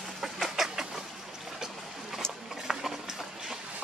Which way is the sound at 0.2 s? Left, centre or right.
Centre.